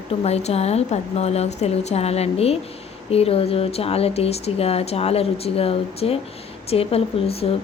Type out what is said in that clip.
To my channel Padma vlogs Telugu channel అండి. ఈరోజు చాలా టేస్టీగా చాలా రుచిగా వచ్చే చేపల పులుసు.